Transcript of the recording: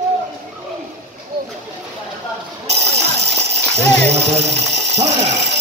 Targa.